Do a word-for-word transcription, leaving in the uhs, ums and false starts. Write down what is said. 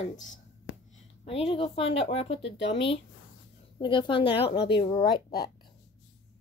I need to go find out where I put the dummy. I'm gonna go find that out and I'll be right back.